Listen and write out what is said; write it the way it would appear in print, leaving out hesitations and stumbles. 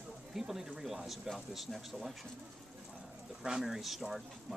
People need to realize about this next election. The primaries start.